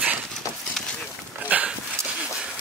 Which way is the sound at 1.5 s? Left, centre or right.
Centre.